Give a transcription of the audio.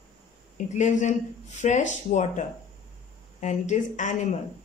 It lives in fresh water and it is animal.